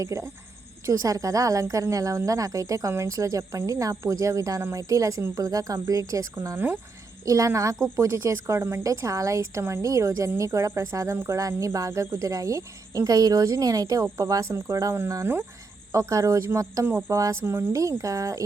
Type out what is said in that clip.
దగ్గర చూసారు కదా అలంకరణ ఎలా ఉందో నాకైతే కామెంట్స్లో చెప్పండి. నా పూజా విధానం అయితే ఇలా సింపుల్గా కంప్లీట్ చేసుకున్నాను. ఇలా నాకు పూజ చేసుకోవడం అంటే చాలా ఇష్టం అండి. ఈరోజు అన్నీ కూడా ప్రసాదం కూడా అన్నీ బాగా కుదిరాయి. ఇంకా ఈరోజు నేనైతే ఉపవాసం కూడా ఉన్నాను. ఒక రోజు మొత్తం ఉపవాసం ఉండి ఇంకా.